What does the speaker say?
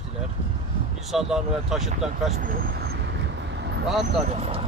İnsanlar ve taşıttan kaçmıyor. Rahatlar yani.